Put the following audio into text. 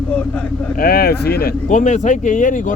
Fine. Come sai che ieri go